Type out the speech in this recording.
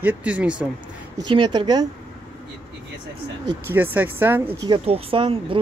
700 ming so'm. 2 metrga 2 ga 80. 2 ga 80, 2 ga 90.